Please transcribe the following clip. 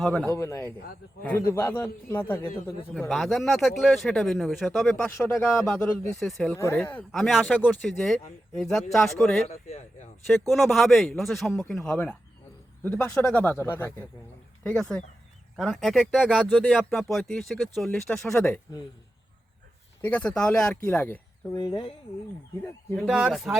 হবে না। হবে না এটা। যদি বাজার না থাকে তো কিছু করার বাজার না থাকলে সেটা ভিন্ন বিষয়, তবে 500 টাকা বাজারে যদি সে সেল করে, আমি আশা করছি যে এই জাত চাষ করে সে কোনোভাবেই লসের সম্মুখীন হবে না, যদি 500 টাকা বাজারে থাকে। ঠিক আছে, কারণ এক একটা গাছ যদি আপনার 35 থেকে 40টা শশা দেয়, ঠিক আছে, তাহলে আর কি লাগে? তবে এটাই বিরাট এটার।